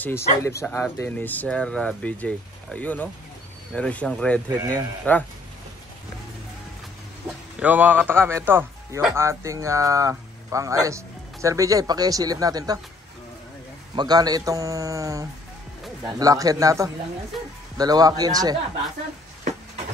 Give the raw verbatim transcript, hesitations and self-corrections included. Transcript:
Sisilip sa atin ni Sir uh, B J. Ayun, oh. Meron siyang redhead niya. Tara. Yo mga katakam, ito yung ating uh, pang-alis. Sir B J, pakisilip natin to. Magkano itong blackhead na to? Dalawa kinse.